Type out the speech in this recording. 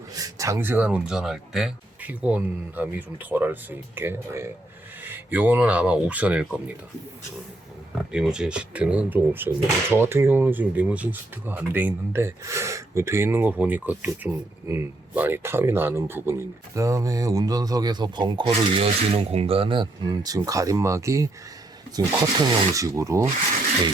장시간 운전할 때 피곤함이 좀 덜할 수 있게. 예. 요거는 아마 옵션일 겁니다. 리무진 시트는 좀 옵션이고, 저 같은 경우는 지금 리무진 시트가 안 돼 있는데 돼 있는 거 보니까 또 좀 많이 탐이 나는 부분입니다. 그 다음에 운전석에서 벙커로 이어지는 공간은 지금 가림막이 지금 커튼 형식으로 돼.